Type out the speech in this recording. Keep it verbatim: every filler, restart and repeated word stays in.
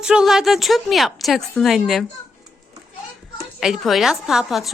Patrollardan çöp mü yapacaksın annem? Ali Poyraz Paw.